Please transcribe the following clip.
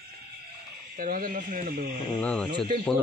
13,999। না না, 14।